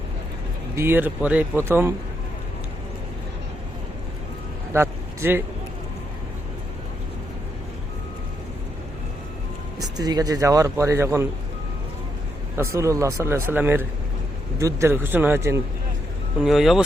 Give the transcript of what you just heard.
বিয়ের পরে প্রথম রাত্রে স্ত্রীর কাছে যাওয়ার পরে যখন রাসূলুল্লাহ সাল্লাল্লাহু আলাইহি সাল্লামের যুদ্ধের ঘোষণা হয়েছেন, উনি ওই অবস্থায়।